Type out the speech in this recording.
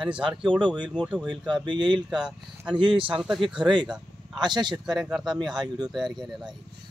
आणि झाड केवढं होईल, मोठं होईल का, बी येईल का, आणि हे सांगतात हे खरं आहे का, अशा शेतकऱ्यांकरता मी हा व्हिडिओ तयार केलेला आहे.